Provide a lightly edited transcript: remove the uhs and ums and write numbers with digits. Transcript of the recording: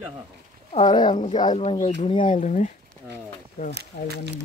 अरे हमके आयल बन गए दुनिया आयल रही तो आयल बन।